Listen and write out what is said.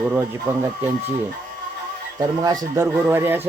गुरुवारची पंगत त्यांची आहे. तर मग असं दर गुरुवारी असं.